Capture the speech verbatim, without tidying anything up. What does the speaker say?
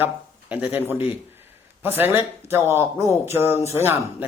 ครับเอนเตอร์เทนคนดี พระแสงเล็กจะออกลูกเชิงสวยงามนะ